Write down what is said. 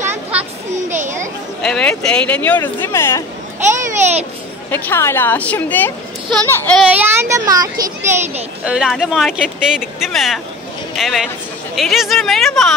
Şu an Taksim'deyiz. Evet, eğleniyoruz değil mi? Evet. Pekala. Şimdi Sonra öğlen de marketteydik. Öğlen de marketteydik değil mi? Evet. Eliz Nur merhaba.